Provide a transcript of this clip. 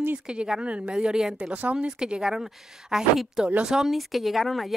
Que llegaron en el Medio Oriente, los ovnis que llegaron a Egipto, los ovnis que llegaron allá.